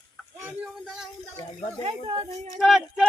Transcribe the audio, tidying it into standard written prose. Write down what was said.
চলো।